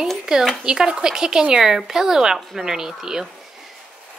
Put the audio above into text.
There you go. You got to quit kicking your pillow out from underneath you.